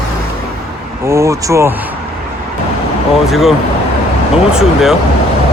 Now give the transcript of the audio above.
오, 추워. 지금 너무 추운데요?